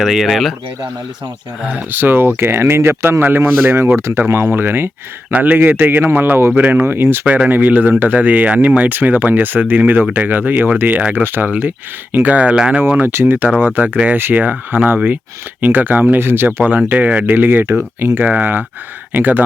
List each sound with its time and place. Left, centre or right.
0.0 s speech: centre
1.6 s speech: right
7.3 s speech: right
13.1 s speech: right
13.7 s speech: centre
16.6 s speech: right